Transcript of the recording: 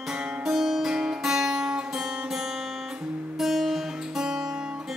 (no speech)